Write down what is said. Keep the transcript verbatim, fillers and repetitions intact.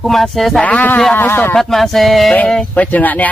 Aku, Mas, saiki gede aku wis tobat, Mas. Kowe kowe dongakne.